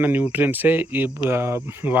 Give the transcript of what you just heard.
న్యూట్రియంట్సే ఈ.